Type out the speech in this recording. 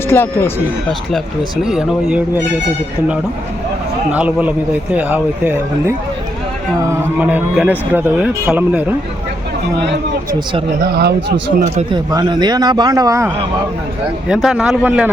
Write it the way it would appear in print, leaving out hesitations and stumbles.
First lactation 87,000కి అయితే చెప్తున్నాడు. నాలుగు బళ్ళ మీద అయితే ఆవు అయితే ఉంది. మన గణేష్ బ్రదర్ పలమనేరు. చూస్తారు కదా, ఆవు చూసుకున్నట్టయితే బాగానే ఉంది. ఏనా బాగుండవా? ఎంత? నాలుగు బండ్లేనా?